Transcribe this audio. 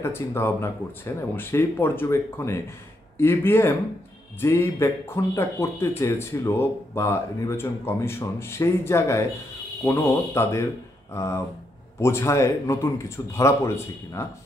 একটা চিন্তাভাবনা করছেন এবং সেই পর্যবেক্ষণে ইভিএম যেই ব্যাখ্যানটা করতে চেয়েছিল বা নির্বাচন কমিশন, সেই জায়গায় কোনো তাদের বোঝায় নতুন কিছু ধরা পড়েছে কিনা।